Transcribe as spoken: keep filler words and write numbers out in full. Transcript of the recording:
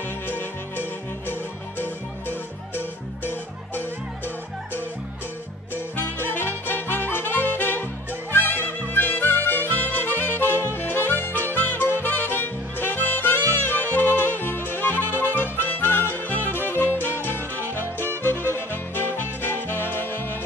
(no speech)